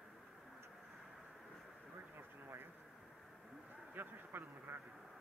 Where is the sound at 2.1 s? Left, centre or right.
Right.